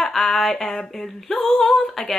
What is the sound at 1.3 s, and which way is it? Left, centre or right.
Speech, left.